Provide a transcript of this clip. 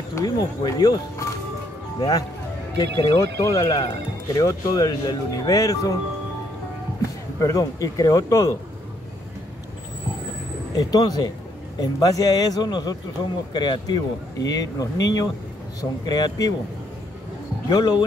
Tuvimos fue Dios, ¿verdad? Que creó todo el universo, perdón, y creó todo. Entonces, en base a eso nosotros somos creativos y los niños son creativos. Yo lo